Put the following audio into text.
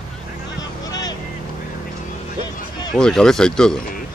Oh, de cabeza y todo.